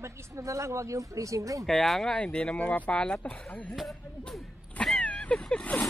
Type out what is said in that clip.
Mag-isno na lang, wag yung freezing rin. Kaya nga, hindi na mapapala to. Ang hirap ano.